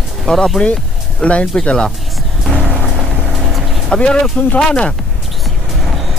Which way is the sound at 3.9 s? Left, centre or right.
Centre.